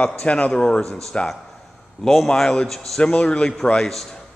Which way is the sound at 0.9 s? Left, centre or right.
Centre.